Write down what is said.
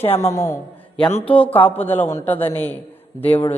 క్షేమము, ఎంతో కాపుదల ఉంటుందని దేవుడు.